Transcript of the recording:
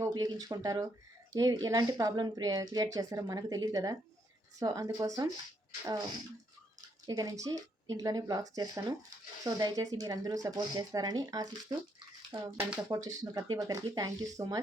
ఉపయోగించుకుంటారో, ఎలాంటి problem create చేస్తారో మనకు తెలియదు కదా. సో అందుకోసం ఇక నుంచి ఇంట్లోనే బ్లాగ్స్ చేస్తాను. సో దయచేసి మీరందరూ సపోర్ట్ చేస్తారని ఆశిస్తూ, నన్ను సపోర్ట్ చేస్తున్న ప్రతి ఒక్కరికి thank you so much.